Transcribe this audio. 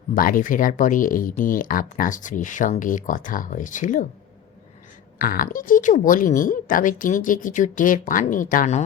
বাড়ি ফেরার পরে এই নিয়ে আপনার স্ত্রীর সঙ্গে কথা হয়েছিল? আমি কিছু বলিনি, তবে তিনি যে কিছু টের পাননি তা নয়।